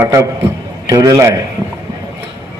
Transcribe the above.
वाटप ठेवलेलं आहे.